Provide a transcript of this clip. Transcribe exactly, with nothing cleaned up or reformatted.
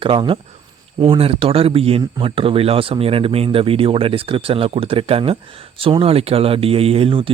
இருக்கிறாங்க. ஓனர் தொடர்பு எண் மற்றும் விலாசம் இரண்டுமே இந்த வீடியோவோட டிஸ்கிரிப்ஷனில் கொடுத்துருக்காங்க. சோனாலிகா டிஐ எழுநூற்றி.